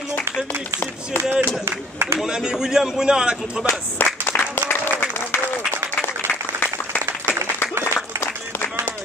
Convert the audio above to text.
Non prévu exceptionnel de mon ami William Brunard à la contrebasse. Vous pourrez retrouver demain.